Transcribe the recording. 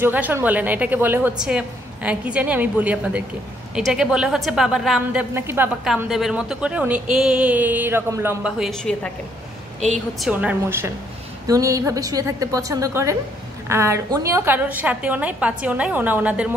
যোগাসন বলে না, এটাকে বলে হচ্ছে কি জানি আমি বলি আপনাদেরকে, এটাকে বলে হচ্ছে বাবা রামদেব নাকি বাবা কামদেবের মতো করে উনি এই রকম লম্বা হয়ে শুয়ে থাকেন। এই হচ্ছে ওনার মোশন। তো উনি এইভাবে শুয়ে থাকতে পছন্দ করেন। আর উনিও কারোর সাথেও নাই, পাচেও নাই, ওনাদের।